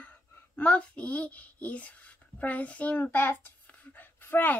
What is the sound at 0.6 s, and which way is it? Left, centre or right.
A child's voice, centre.